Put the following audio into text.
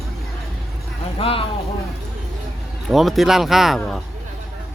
ร้านค้า โอ้ มันติดร้านค้าบ่